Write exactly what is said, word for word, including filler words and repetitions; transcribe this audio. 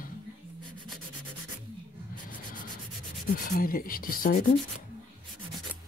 Befeile ich die Seiten.